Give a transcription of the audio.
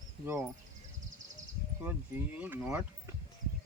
જો તો જી નોટ.